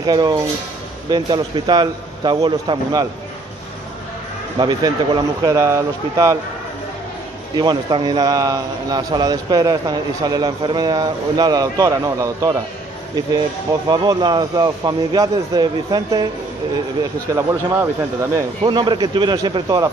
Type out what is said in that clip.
Dijeron: "Vente al hospital, tu abuelo está muy mal". Va Vicente con la mujer al hospital y bueno, están en la sala de espera y sale la enfermera, no, la doctora, no, la doctora. Dice: "Por favor, los familiares de Vicente", es que el abuelo se llamaba Vicente también. Fue un nombre que tuvieron siempre toda la